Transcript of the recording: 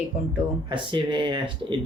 ಹೇಗುಂಟು? ಹಸಿವೆ ಅಷ್ಟು.